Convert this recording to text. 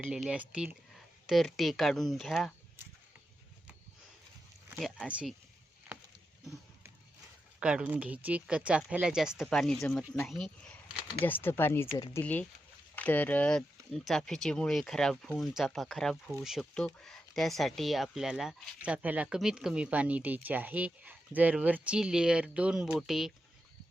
पडलेले असतील तर ते काढून घ्या. हे अशी काढून घ्यायची. चाफ्याला जास्त पाणी जमत नाही. जास्त पाणी जर दिले तर चाफ्याचे मुळे खराब होऊन चाफा खराब होऊ शकतो. त्यासाठी आपल्याला चाफ्याला कमीत कमी पाणी द्यायचे आहे. जर वरची लेअर 2 बोटे.